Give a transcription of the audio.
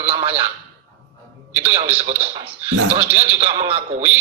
Namanya. Itu yang disebut. Nah. Terus dia juga mengakui.